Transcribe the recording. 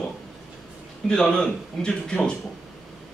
근데 나는 음질 좋게 하고 싶어.